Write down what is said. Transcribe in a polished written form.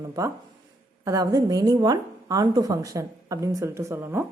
அதாவது many one on to function அப்படின்னு சொல்லிட்டு சொல்லணும்.